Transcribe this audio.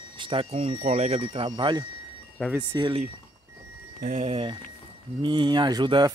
Está com um colega de trabalho para ver se ele me ajuda a